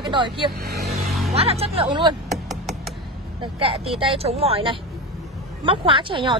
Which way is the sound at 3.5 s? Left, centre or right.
Centre.